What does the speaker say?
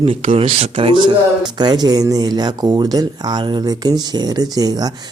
മിക്കവരും സബ്സ്ക്രൈബ് ചെയ്യുന്നില്ല. കൂടുതൽ ആളുകളിലേക്കും ഷെയർ ചെയ്യുക.